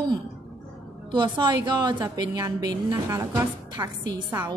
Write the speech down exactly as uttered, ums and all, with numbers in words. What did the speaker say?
ตัวสร้อยก็จะเป็นงานเบนซ์นะคะ แล้วก็ถักสีเสา